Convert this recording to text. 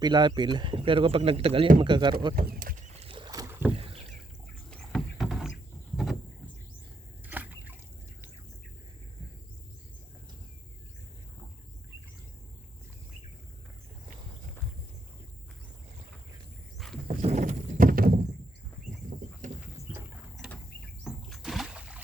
Pilapil. Pero kapag nagtagal yan, magkakaroon.